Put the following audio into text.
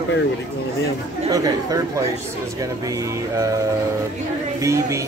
Bear would eat one of them. Okay, third place is going to be BB.